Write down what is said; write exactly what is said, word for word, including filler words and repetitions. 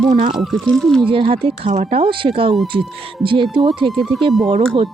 না, ওকে কিন্তু নিজের হাতে খাওয়াটাও শেখা উচিত, যেহেতু ও থেকে থেকে বড় হচ্ছে।